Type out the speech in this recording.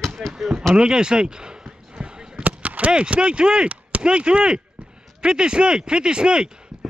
I'm looking at snake. Hey, snake 3! Snake 3! 50 snake! 50 snake!